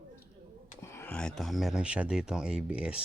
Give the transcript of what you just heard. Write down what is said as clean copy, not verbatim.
Ito, meron siya dito ang ABS.